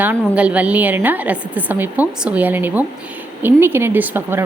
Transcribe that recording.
நான் உங்கள் வள்ளி அருணா. ரசித்து சமைப்போம், சுவையால் இணைவோம். இன்றைக்கி என்ன டிஷ் பார்க்க போகிறோம்?